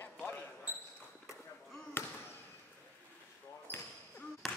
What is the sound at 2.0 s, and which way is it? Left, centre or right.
Basketball bounce, left.